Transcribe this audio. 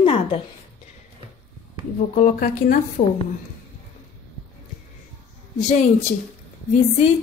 Nada. E vou colocar aqui na forma. Gente, visite.